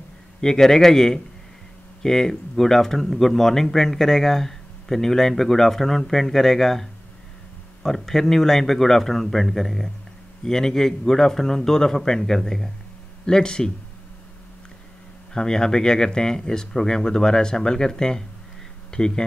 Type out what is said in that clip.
ये करेगा ये कि good afternoon good morning print करेगा, फिर न्यू लाइन पे good afternoon print करेगा और फिर न्यू लाइन पे good afternoon print करेगा, यानी कि गुड आफ्टरनून दो दफ़ा प्रिंट कर देगा। Let's see, हम यहाँ पे क्या करते हैं, इस प्रोग्राम को दोबारा असेंबल करते हैं, ठीक है।